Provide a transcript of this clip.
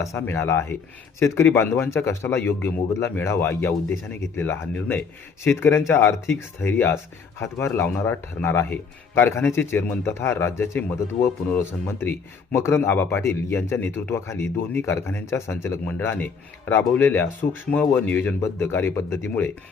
दिलासा मिळाला आहे. शेतकरी बांधवांच्या कष्टाला योग्य मोबदला मिळावा या उद्देशाने घेतलेला हा निर्णय शेतकऱ्यांच्या आर्थिक स्थैर्यास हातभार लावणारा ठरणार आहे. कारखान्याचे चेअरमन तथा राज्याचे मदत व पुनर्वसन मंत्री मकरंद आबा पाटील यांच्या नेतृत्वाखाली दोन्ही कारखान्यांच्या संचालक मंडळाने राबवलेल्या सूक्ष्म व नियोजनबद्ध कार्यपद्धतीमुळे.